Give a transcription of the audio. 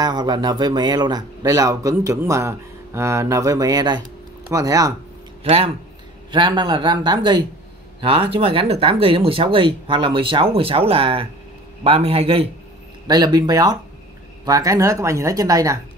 Hoặc là NVMe luôn nè. Đây là ổ cứng chuẩn mà NVMe đây. Các bạn thấy không? RAM đang là RAM 8 GB. Đó, chúng ta gắn được 8 GB đến 16 GB hoặc là 16 16 là 32 GB. Đây là pin BIOS. Và cái nữa các bạn nhìn thấy trên đây nè.